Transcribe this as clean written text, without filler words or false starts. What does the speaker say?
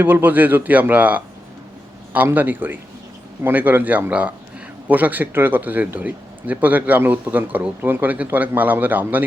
বলবো যে যদি আমরা আমদানি করি, মনে করেন যে আমরা পোশাক সেক্টরের কথা যদি ধরি, যে পোশাকটা আমরা উৎপাদন করবো, উৎপাদন করে কিন্তু অনেক মাল আমাদের আমদানি।